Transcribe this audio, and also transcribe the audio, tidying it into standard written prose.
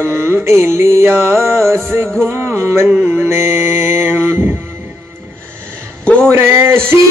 Ilyas घुम्मन्ने। Qureshi.